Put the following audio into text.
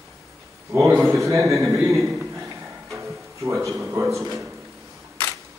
Volimo te, frende, ne brini, čuvat ćemo tvoje cure.